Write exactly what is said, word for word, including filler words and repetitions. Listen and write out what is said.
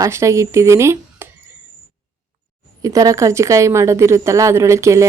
ಫಾಸ್ಟಾಗಿ ಇಟ್ಟಿದ್ದೀನಿ. ಈ ಥರ ಕರ್ಜಿಕಾಯಿ ಮಾಡೋದಿರುತ್ತಲ್ಲ, ಅದರೊಳಗೆ ಎಲೆ.